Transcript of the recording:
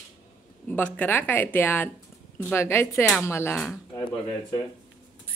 बकरा काय त्यात बघायचंय आम्हाला. काय बघायचंय?